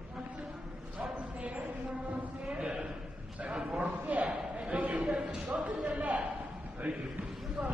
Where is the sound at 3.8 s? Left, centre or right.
Right.